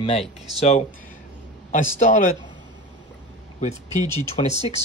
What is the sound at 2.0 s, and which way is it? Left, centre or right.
Speech, left.